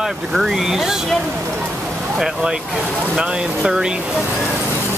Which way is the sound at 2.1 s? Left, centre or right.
Centre.